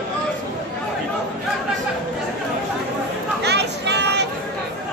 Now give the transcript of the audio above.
Nice.